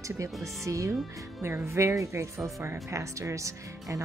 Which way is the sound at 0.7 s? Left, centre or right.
Right.